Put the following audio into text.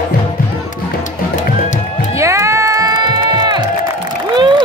Yeah! Woo!